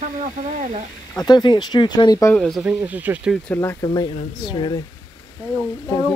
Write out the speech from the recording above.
Coming off of there, look. I don't think it's due to any boaters. I think this is just due to lack of maintenance, really. They're all.